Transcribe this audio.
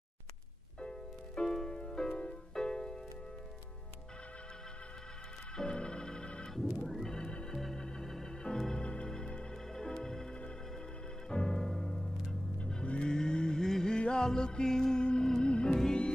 We are looking.